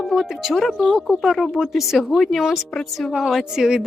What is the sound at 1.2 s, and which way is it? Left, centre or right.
A woman's voice, centre.